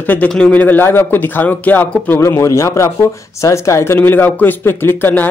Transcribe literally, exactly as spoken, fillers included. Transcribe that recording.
फिर देखने को मिलेगा। लाइव आपको दिखा रहा हूँ क्या आपको प्रॉब्लम हो रही है। यहाँ पर आपको सर्च का आइकन मिलेगा, आपको इस पर क्लिक करना है।